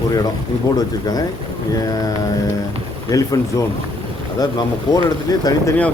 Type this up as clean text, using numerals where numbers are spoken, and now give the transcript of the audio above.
ஒரு இடம். இங்கே போர்டு வச்சுருக்காங்க, எலிஃபென்ட் ஜோன். அதாவது நம்ம போகிற இடத்துலையே தனித்தனியாக.